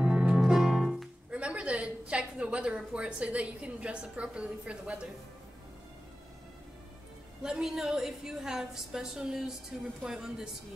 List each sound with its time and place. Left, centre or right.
0.0 s music: centre
0.4 s music: centre
1.3 s a woman's voice: centre
7.4 s a woman's voice: centre